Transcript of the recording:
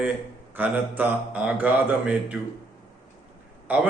കനത്ത ആഘാതമേറ്റു. അവൻ.